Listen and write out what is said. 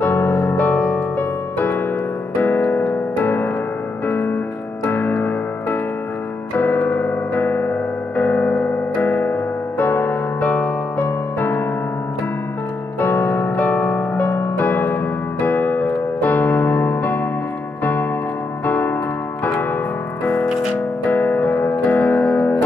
(no speech)